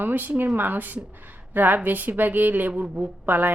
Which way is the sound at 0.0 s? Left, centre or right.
Right.